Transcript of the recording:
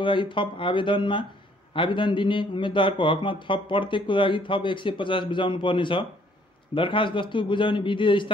लागि थप आवेदनमा आवेदन दिने उम्मेद्वारको हकमा थप प्रत्येकको लागि थप 150 बुझाउनु पर्नेछ। दरखास्त दस्तुर बुझाउने विधि।